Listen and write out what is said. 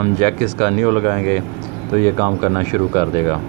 हम जैक इसका न्यू लगाएंगे तो ये काम करना शुरू कर देगा।